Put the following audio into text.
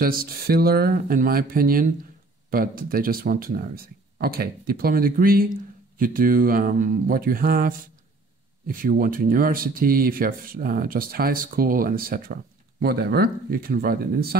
Just filler, in my opinion, but they just want to know everything. Okay, diploma degree, you do what you have, if you went to university, if you have just high school, and etc. Whatever, you can write it inside.